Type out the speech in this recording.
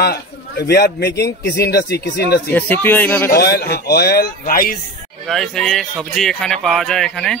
We are making Krishi industry, Krishi industry. CPU এইভাবে। Oil, rice. Guys, এই সবজি এখানে পাওয়া যায় এখানে।